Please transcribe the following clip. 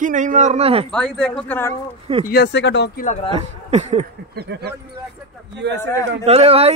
नहीं मारना है। भाई देखो कनाडा यूएसए का डोंकी लग रहा है। यूएसए। अरे भाई।